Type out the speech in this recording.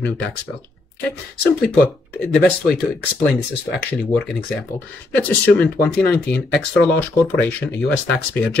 New tax bill. Okay, simply put, the best way to explain this is to actually work an example. Let's assume in 2019, extra large corporation, a U.S. taxpayer,